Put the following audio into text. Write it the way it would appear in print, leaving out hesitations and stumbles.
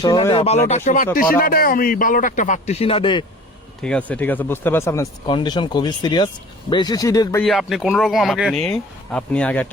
ভালো ডাক্তার পারতেছি না রে, আমি ভালো ডাক্তার পারতেছি না রে। ঠিক আছে, ঠিক আছে, বুঝতে পারছি আপনার কন্ডিশন খুবই সিরিয়াস। বেশি সিরিয়াস ভাইয়া, আপনি কোন রকম আমাকে আপনি আগে একটা